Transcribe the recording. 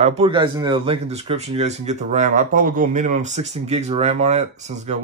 I'll put guys in the link in the description. You guys can get the RAM. I'll probably go minimum 16 gigs of RAM on it since it's got